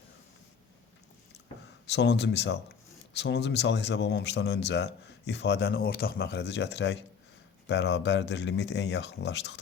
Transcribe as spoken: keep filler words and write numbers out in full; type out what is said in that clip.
Sonuncu misal. Sonuncu misalı hesablamamışdan öncə ifadəni ortaq məxrəcə gətirək. Bərabərdir limit n yaxınlaşdıqda.